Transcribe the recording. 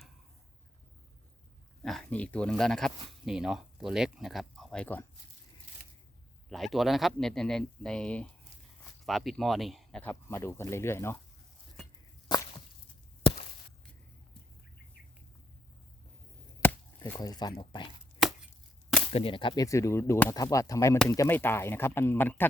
อ่ะนี่อีกตัวหนึ่งแล้วนะครับ นี่เนาะตัวเล็กนะครับเอาไว้ก่อน หลายตัวแล้วนะครับใน ฝาปิดหม้อนี่นะครับ มาดูกันเรื่อยๆเนาะ ค่อยๆฟันออกไป ก็เนี่ยนะครับ FC ดูนะครับว่าทำไมมันถึงจะไม่ตายนะครับมันถ้า